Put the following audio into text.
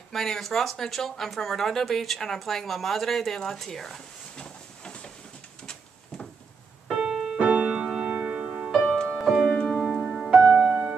My name is Ross Mitchell. I'm from Redondo Beach, and I'm playing La Madre de la Tierra.